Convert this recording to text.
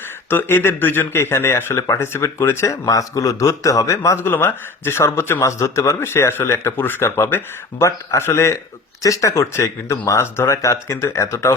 তো এদের দুইজনকে এখানে আসলে পার্টিসিপেট করেছে। মাছগুলো ধরতে হবে, মাছগুলো যে সর্বোচ্চ মাছ ধরতে পারবে সে আসলে একটা পুরস্কার পাবে। বাট আসলে চেষ্টা করছে, কিন্তু মাছ ধরা কাজ কিন্তু এতটাও।